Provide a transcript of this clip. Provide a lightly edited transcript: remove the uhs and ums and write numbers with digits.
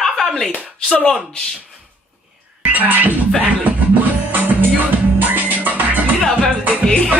Family, Solange. Family. You did that on purpose, didn't you?